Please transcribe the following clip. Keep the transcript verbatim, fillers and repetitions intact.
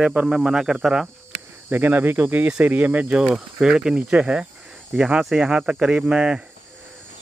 पर मैं मना करता रहा, लेकिन अभी क्योंकि इस एरिए में जो पेड़ के नीचे है, यहाँ से यहाँ तक करीब मैं।